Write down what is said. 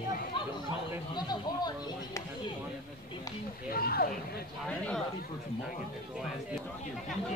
Call 800-442-5045. Getting ready for tomorrow. Start your.